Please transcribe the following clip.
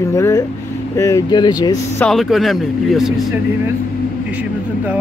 Günlere geleceğiz. Sağlık önemli biliyorsunuz. İstediğimiz işimizin devamı.